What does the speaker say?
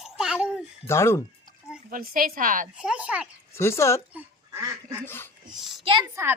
দারুণ। দারুণ। বল সেই স্বাদ। সেই স্বাদ। কেন স্বাদ?